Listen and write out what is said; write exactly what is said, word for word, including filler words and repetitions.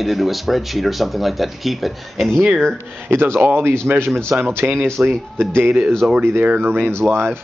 To a spreadsheet or something like that to keep it. And here, it does all these measurements simultaneously. The data is already there and remains live.